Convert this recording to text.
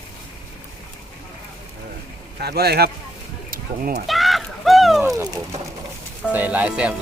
ขาดว่าอะไรครับ ผงนัว ผงนัวครับผม ใส่หลายแซ่บ